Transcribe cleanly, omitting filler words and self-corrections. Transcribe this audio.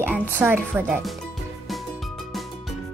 And sorry for that.